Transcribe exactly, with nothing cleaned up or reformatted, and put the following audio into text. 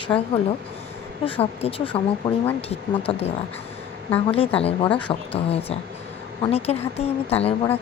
বিষয় হলো সব কিছু সমপরিমাণ ঠিক মতো দেওয়া, না হলেই তালের বড়া শক্ত হয়ে যায়। অনেকের হাতেই আমি তালের বড়া।